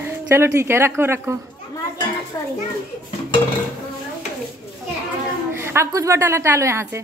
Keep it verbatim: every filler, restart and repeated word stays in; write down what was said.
चलो ठीक है, रखो रखो। अब कुछ बोतल हटा लो यहाँ से।